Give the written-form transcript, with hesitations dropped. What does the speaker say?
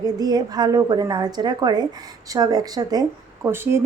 দিয়ে ভালো করে নাড়াচাড়া করে সব একসাথে কষিয়ে।